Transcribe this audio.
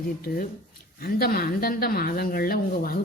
எழுதிட்டு அந்தந்த மாதங்களில் உங்கள்.